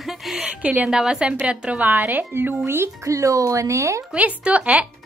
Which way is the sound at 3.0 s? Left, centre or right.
Right.